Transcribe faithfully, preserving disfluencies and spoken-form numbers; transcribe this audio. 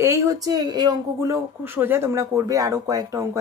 এই হচ্ছে এই অঙ্কগুলো খুব সোজা, তোমরা করবে। আরও কয়েকটা অঙ্ক।